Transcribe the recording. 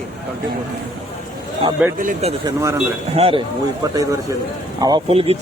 ಆ ಬೆಡ್. ಇತ್ತದು ಶನಿವಾರ ಅಂದ್ರೆ. ಹಾಂ ರೀ. 25 ವರ್ಷ. ಅವಾಗ ಫುಲ್ ಗಿಚ್ಚ.